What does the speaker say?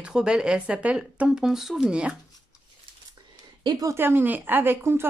Trop belle et elle s'appelle Tampon Souvenir. Et pour terminer avec Comptoir.